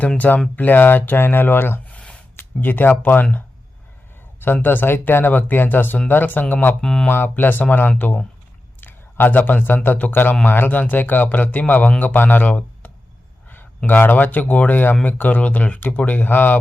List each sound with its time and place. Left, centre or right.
0.5 s speech: left
1.9 s a sound: left
2.4 s speech: left
4.4 s a man's voice: left
6.8 s speech: centre
7.1 s a man's voice: left